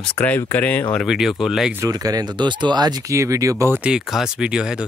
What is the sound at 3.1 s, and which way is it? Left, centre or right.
Speech, right.